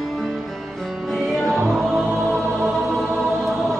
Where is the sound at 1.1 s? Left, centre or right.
Centre.